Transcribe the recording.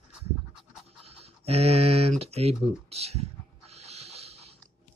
And a boot.